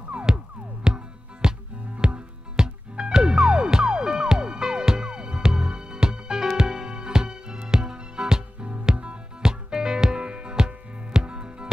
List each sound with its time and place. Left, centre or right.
0.8 s music: centre
9.5 s music: centre